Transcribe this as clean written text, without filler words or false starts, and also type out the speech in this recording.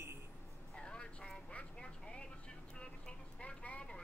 All right, Tom, let's watch all the season 2 episodes of SpongeBob.